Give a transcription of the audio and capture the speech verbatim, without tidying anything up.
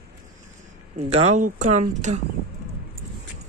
Галуканта.